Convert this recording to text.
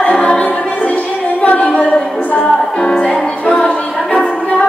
Immer regelmäßig in den Bodybuilding-Saal. Endlich war ich wieder am ganzen Körper.